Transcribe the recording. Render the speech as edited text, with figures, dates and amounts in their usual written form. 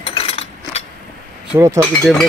Sonra tabii devlet